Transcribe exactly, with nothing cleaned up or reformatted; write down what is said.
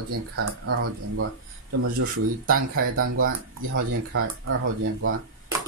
键开，二号键关，这么就属于单开单关，一号键开，二号键关。